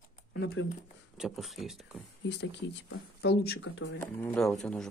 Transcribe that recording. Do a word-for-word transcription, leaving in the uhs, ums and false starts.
Она прям... У тебя просто есть такой. Есть такие, типа, получше которые. Ну да, у тебя даже.